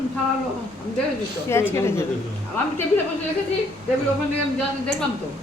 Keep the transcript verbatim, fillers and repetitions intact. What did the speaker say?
ছাড়ালো, আমি দেখেছি তো। পেঁয়াজ কেটেছে। আমি টেবিলে বসে রেখেছি, টেবিল ওখান থেকে আমি যা দেখলাম তো।